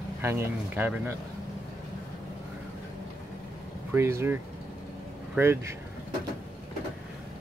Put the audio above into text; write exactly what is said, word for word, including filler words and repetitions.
Hanging cabinet, freezer, fridge.